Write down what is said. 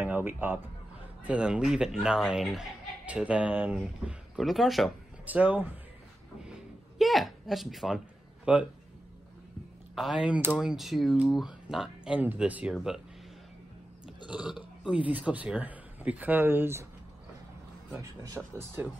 I'll be up to then leave at 9 to then go to the car show. So yeah, that should be fun. But I'm going to not end this here, but leave these clips here because I'm actually gonna shut this too.